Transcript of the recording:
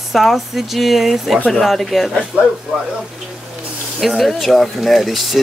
Sausages and put it all together. It's good. Y'all finna add this.